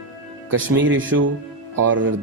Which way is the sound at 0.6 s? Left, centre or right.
Right.